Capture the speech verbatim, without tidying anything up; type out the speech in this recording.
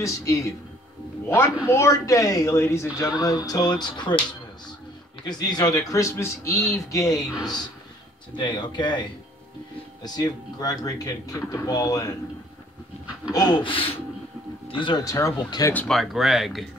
Eve. One more day, ladies and gentlemen, until it's Christmas. Because these are the Christmas Eve games today, okay? Let's see if Gregory can kick the ball in. Oof. These are terrible kicks by Greg.